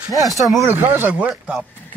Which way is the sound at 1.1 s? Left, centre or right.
Right.